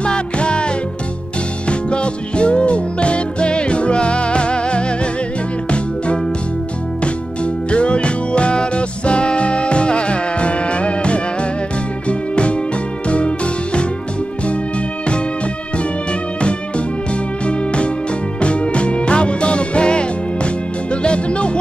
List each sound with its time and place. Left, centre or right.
0.0 s music: left
1.7 s music: left
7.4 s music: left
16.3 s music: left